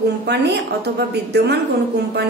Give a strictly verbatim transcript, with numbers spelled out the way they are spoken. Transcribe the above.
Company অথবা বিদ্যমান কোনো কোম্পানি।